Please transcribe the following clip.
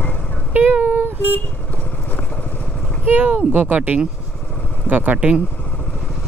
Go karting, go karting.